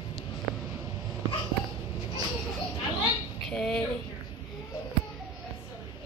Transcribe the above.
Okay.